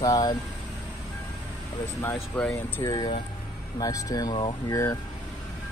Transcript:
Side of this nice gray interior, nice steering wheel here.